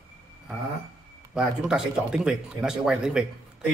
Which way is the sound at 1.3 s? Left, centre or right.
Centre.